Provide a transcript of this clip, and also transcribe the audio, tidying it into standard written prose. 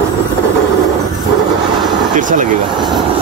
तिरछा लगेगा।